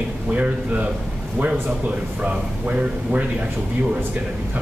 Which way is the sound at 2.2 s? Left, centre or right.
Right.